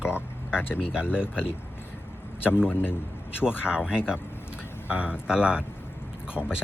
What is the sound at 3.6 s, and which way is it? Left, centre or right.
A man's voice, centre.